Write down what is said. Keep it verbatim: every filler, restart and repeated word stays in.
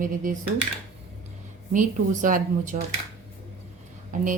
ઉમેરી દઈશું મીઠું સ્વાદ મુજબ અને.